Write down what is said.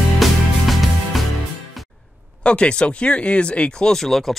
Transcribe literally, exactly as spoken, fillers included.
Okay, so here is a closer look. I'll